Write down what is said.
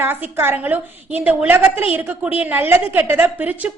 ராசிக்காரங்களும் இந்த உலகத்துல இருக்கக்கூடிய நல்லது கெட்டதை பிரிச்சு.